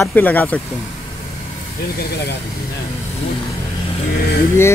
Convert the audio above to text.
पे लगा सकते हैं। ड्रिल करके लगा दीजिए ना। ये।